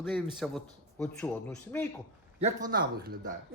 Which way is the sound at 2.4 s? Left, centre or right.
Right.